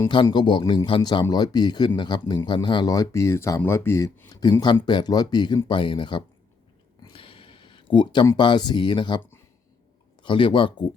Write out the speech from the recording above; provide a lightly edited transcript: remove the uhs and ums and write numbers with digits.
ท่านก็บอก 1,300 ปีขึ้นนะครับ 1,500 ปี 300 ปี ถึง 1,800 ปีขึ้นไปนะครับ กุจำปาสีนะครับ เขาเรียกว่ากุ